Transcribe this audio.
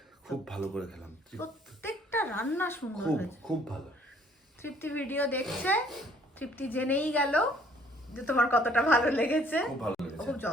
খুব ভালো করে খেলাম। প্রত্যেকটা রান্না সুন্দর হয়েছে। খুব খুব ভালো। তৃপ্তি ভিডিও দেখছে, তৃপ্তি জেনেই গেল যে তোমার কতটা ভালো লেগেছে। খুব ভালো লেগেছে। খুব।